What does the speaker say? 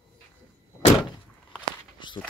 Что